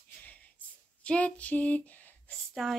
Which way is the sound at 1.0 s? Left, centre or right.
Left.